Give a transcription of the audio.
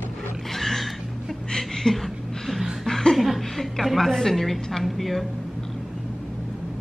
Got my senorita video.